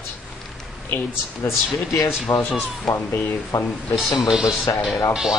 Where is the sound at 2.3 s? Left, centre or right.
Left.